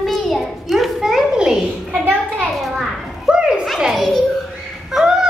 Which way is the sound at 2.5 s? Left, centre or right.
Centre.